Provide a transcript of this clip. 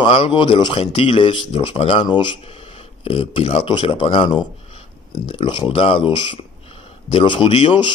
Algo de los gentiles, de los paganos, Pilatos era pagano, los soldados, de los judíos.